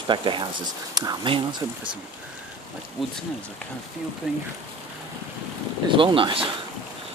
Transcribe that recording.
Back to houses. Oh man, I was hoping for some like woods and there's like kind of field thing. It's well nice.